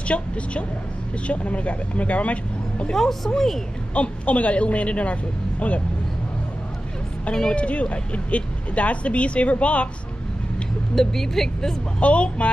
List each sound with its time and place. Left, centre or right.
0.1 s speech: left
2.9 s speech: centre
3.9 s speech: left
7.5 s speech: left
11.0 s speech: centre
12.0 s speech: left